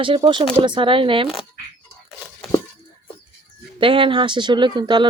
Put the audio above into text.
হাঁসের পশমগুলো ছাড়াই নেম। দেখেন হাঁসের শরীরে কিন্তু আল্লাহ।